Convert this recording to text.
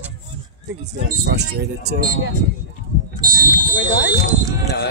I think he's getting frustrated too. We're done? No.